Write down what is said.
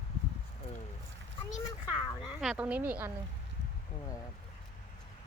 เออ อันนี้มันขาวนะ อ่ะตรงนี้มีอีกอันหนึ่ง ตรงไหนครับ?